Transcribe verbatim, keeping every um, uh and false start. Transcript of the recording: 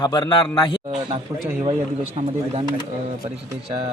घाबरणार नाही. नागपूरच्या हिवाळी अधिवेशनामध्ये विधान अ, परिषदेच्या.